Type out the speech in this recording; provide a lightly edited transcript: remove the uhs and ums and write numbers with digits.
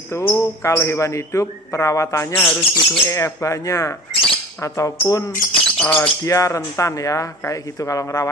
Itu kalau hewan hidup perawatannya harus butuh EF banyak ataupun dia rentan ya, kayak gitu kalau ngerawat.